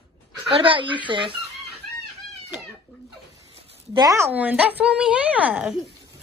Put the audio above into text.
What about you, sis? That one. That one. That's the one we have.